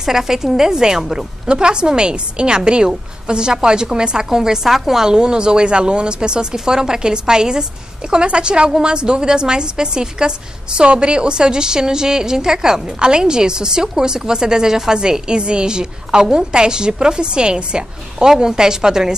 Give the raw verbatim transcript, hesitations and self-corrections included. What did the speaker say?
Será feito em dezembro. No próximo mês, em abril, você já pode começar a conversar com alunos ou ex-alunos, pessoas que foram para aqueles países, e começar a tirar algumas dúvidas mais específicas sobre o seu destino de, de intercâmbio. Além disso, se o curso que você deseja fazer exige algum teste de proficiência ou algum teste padronizado,